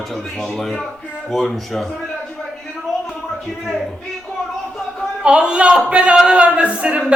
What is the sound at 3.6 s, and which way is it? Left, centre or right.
Speech, centre.